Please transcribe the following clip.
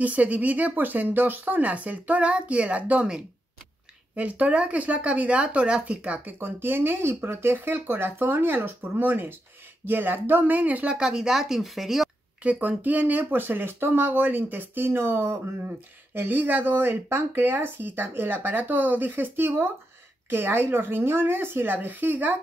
Y se divide pues en dos zonas, el tórax y el abdomen. El tórax es la cavidad torácica que contiene y protege el corazón y a los pulmones. Y el abdomen es la cavidad inferior que contiene pues el estómago, el intestino, el hígado, el páncreas y el aparato digestivo, que hay los riñones y la vejiga.